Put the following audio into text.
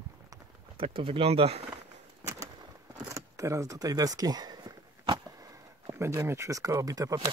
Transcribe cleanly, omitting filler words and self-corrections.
Tak to wygląda. Teraz do tej deski będziemy mieć wszystko obite papier.